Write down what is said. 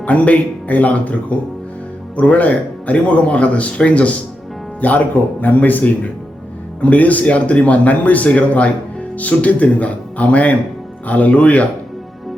அண்டை அயலாகத்திற்கோ, ஒருவேளை அறிமுகமாகாத ஸ்ட்ரேஞ்சர்ஸ் யாருக்கோ நன்மை செய்யுங்கள். நம்முடைய இயேசு யார் தெரியுமா? நன்மை செய்கிறவராய் சுற்றி திரிந்தார். ஆமென். ஹல்லேலூயா.